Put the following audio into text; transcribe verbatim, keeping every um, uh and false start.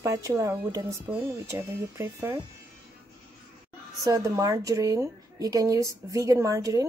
Spatula or wooden spoon, whichever you prefer. So the margarine, you can use vegan margarine.